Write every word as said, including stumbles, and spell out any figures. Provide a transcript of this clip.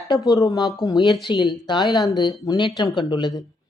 சட்டபூர்வமாக்கும் முயற்சியில் தாய்லாந்து முன்னேற்றம் கண்டுள்ளது.